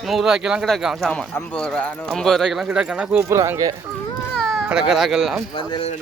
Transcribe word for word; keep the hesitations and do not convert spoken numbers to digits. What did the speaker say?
நூறுரூவாய்க்கெல்லாம் கிடக்கான் சாமான். ஐம்பது ரூபா. ஐம்பது ரூபாய்க்கெல்லாம் கிடக்கானா கூப்பிட்றாங்க கடைக்காராக்கெல்லாம். வந்து.